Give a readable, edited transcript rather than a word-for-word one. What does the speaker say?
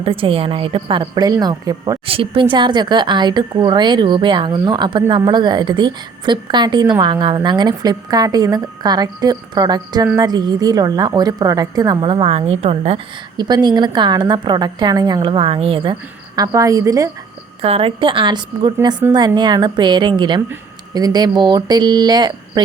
ചെയ്യാനായിട്ട് പർപ്പിളിൽ നോക്കിയപ്പോൾ ഷിപ്പിംഗ് ചാർജൊക്കെ ആയിട്ട് കുറേ രൂപയാകുന്നു. അപ്പം നമ്മൾ കരുതി ഫ്ലിപ്കാർട്ടിൽ നിന്ന് വാങ്ങാമെന്ന്. അങ്ങനെ ഫ്ലിപ്കാർട്ടിൽ നിന്ന് കറക്റ്റ് പ്രൊഡക്റ്റ് എന്ന രീതിയിലുള്ള ഒരു പ്രൊഡക്റ്റ് നമ്മൾ വാങ്ങിയിട്ടുണ്ട്. ഇപ്പം നിങ്ങൾ കാണുന്ന പ്രൊഡക്റ്റാണ് ഞങ്ങൾ വാങ്ങിയത്. അപ്പോൾ ഇതിൽ correct Alps goodness എന്ന് തന്നെയാണ് പേരെങ്കിലും ഇതിന്റെ ബോട്ടിലെ.